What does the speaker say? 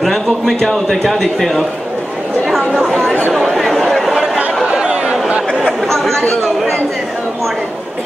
Ramp walk में क्या होता है, क्या देखते हैं आप? हमारी दो फ्रेंड्स है मॉडल।